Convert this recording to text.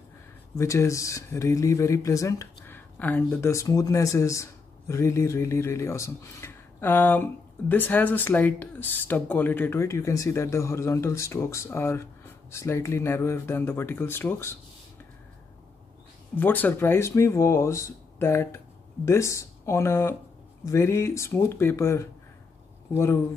which is really very pleasant, and the smoothness is really, really, really awesome. This has a slight stub quality to it. You can see that the horizontal strokes are slightly narrower than the vertical strokes. What surprised me was that this on a very smooth paper were